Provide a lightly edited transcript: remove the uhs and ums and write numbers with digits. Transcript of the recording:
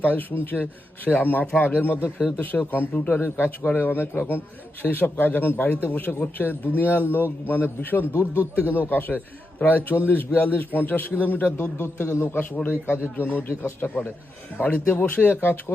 তাই শুনছে। সে মাথা আগের মধ্যে ফেরত এসে কম্পিউটারের কাজ করে অনেক রকম, সেই সব কাজ এখন বাড়িতে বসে করছে। দুনিয়ার লোক, মানে ভীষণ দূর দূর থেকে লোক আসে, প্রায় 40, 42, 50 কিলোমিটার দূর দূর থেকে লোক আসে করে এই কাজের জন্য। যে কাজটা করে বাড়িতে বসে কাজ।